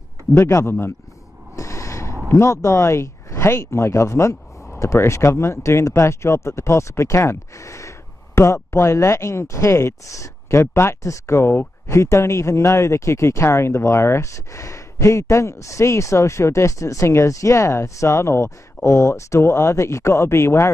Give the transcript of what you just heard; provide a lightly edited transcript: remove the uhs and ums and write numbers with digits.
The government. Not that I hate my government, the British government doing the best job that they possibly can, but by letting kids go back to school who don't even know they could be carrying the virus, who don't see social distancing as, yeah, son or daughter, that you've got to be wary.